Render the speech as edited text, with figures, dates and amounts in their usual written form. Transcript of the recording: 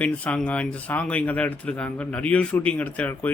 பெண் சாங்கா, இந்த சாங்கை இங்கே தான் எடுத்திருக்காங்க. நிறைய ஷூட்டிங் எடுத்த கோயில்.